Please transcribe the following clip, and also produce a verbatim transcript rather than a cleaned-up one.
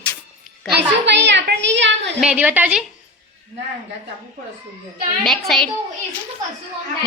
શું ભાઈ, આપણે નહીં જવા મળે. મહેંદી બતાવજે. Back side. એ શું તો કશું આમ.